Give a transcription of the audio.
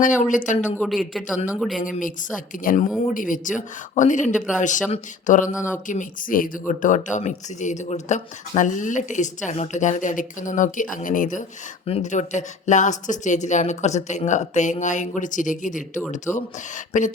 അങ്ങനെ ഉള്ളിത്തണ്ടും കൂടി ഇട്ടിട്ട് ഒന്നും കൂടി അങ്ങ് മിക്സാക്കി ഞാൻ മൂടി വെച്ചു. ഒന്ന് രണ്ട് പ്രാവശ്യം തുറന്ന് നോക്കി മിക്സ് ചെയ്ത് കൊടുത്തു കേട്ടോ. മിക്സ് ചെയ്ത് കൊടുത്തു നല്ല ടേസ്റ്റാണ് കേട്ടോ. ഞാനത് ഇടയ്ക്കൊന്ന് നോക്കി. അങ്ങനെ ഇതിലോട്ട് ലാസ്റ്റ് സ്റ്റേജിലാണ് കുറച്ച് തേങ്ങായും കൂടി ചിരകി ഇതിട്ട് കൊടുത്തു. പിന്നെ.